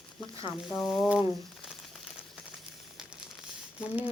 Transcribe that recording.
มะขามดอง มะม่